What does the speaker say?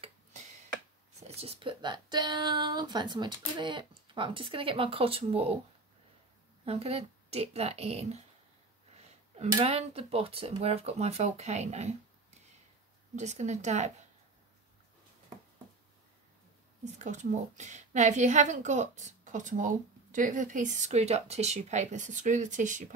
So let's just put that down, find somewhere to put it. Right, I'm just going to get my cotton wool. I'm going to dip that in. And round the bottom where I've got my volcano, I'm just going to dab this cotton wool. Now, if you haven't got cotton wool, do it with a piece of screwed up tissue paper. So screw the tissue